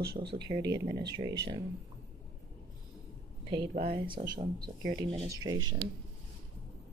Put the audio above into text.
Social Security Administration. Paid by Social Security Administration.